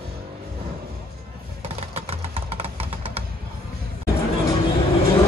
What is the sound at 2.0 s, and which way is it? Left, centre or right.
Music, right.